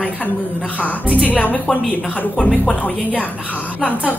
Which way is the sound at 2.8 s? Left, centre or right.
Left.